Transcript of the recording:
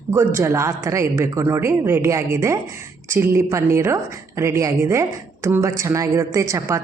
ಗೊಜ್ಜಲ್ಲ, ಆ ಥರ ಇರಬೇಕು. ನೋಡಿ, ರೆಡಿಯಾಗಿದೆ. ಚಿಲ್ಲಿ ಪನ್ನೀರು ರೆಡಿಯಾಗಿದೆ. ತುಂಬ ಚೆನ್ನಾಗಿರುತ್ತೆ. ಚಪಾತಿ.